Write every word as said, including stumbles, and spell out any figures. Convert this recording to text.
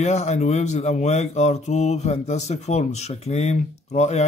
And waves الأمواج are two fantastic forms، شكلين رائعين.